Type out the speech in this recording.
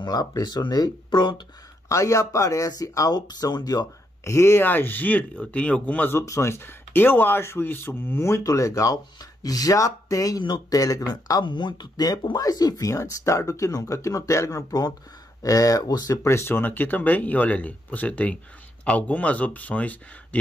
Vamos lá, pressionei, pronto. Aí aparece a opção de, ó, reagir. Eu tenho algumas opções. Eu acho isso muito legal. Já tem no Telegram há muito tempo, mas enfim, antes tarde do que nunca. Aqui no Telegram, pronto, você pressiona aqui também e olha ali, você tem algumas opções de